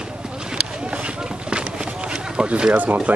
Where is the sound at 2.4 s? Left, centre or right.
Right.